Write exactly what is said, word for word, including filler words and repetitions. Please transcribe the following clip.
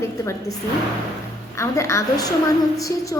দেখতে পারতেছি আমাদের আদর্শ মান হচ্ছে।